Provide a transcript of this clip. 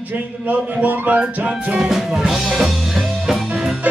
Drink and love me one more time to me, mama.